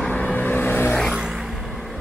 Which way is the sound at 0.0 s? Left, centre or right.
Left.